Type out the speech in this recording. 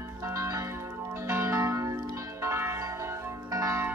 (no speech)